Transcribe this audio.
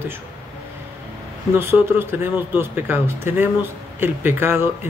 Teshuvah. Nosotros tenemos dos pecados. Tenemos el pecado en